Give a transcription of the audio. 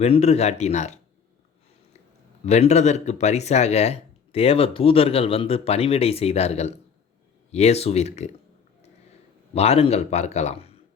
வென்று காட்டினார். வென்றதற்கு பரிசாக தேவ தூதர்கள் வந்து பணிவிடை செய்தார்கள் இயேசுவிற்கு. வாருங்கள் பார்க்கலாம்.